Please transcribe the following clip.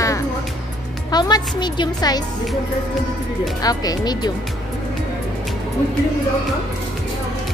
How much medium size? Medium size 23 riyal. Okay, medium. With cream, without, ma'am?